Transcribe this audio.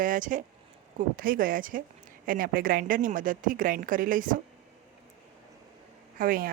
ગયા છે, કૂક થઈ ગયા છે. એને આપણે ગ્રાઇન્ડરની મદદથી ગ્રાઇન્ડ કરી લઈશું. હવે અહીંયા.